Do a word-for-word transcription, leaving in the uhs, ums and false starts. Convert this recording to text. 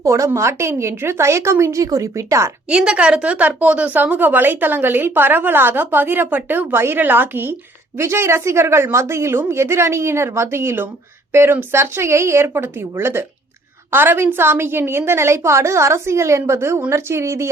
போட மாட்டேன் என்று தயக்கமின்றி குறிப்பிட்டார். இந்த கருத்து தற்போது சமூக வலைதளங்களில் பரவலாக பகிரப்பட்டு வைரலாகி விஜய் ரசிகர்கள் மத்தியிலும் எதிரணியினர் மத்தியிலும் பெரும் சர்ச்சையை ஏற்படுத்தியுள்ளது. அரவிந்த் சாமியின் இந்த நிலைப்பாடு அரசியல் என்பது உணர்ச்சி ரீதியான.